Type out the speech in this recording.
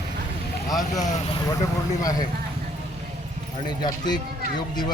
आज वटपौर्णिमा आहे आणि जागतिक योग दिवस.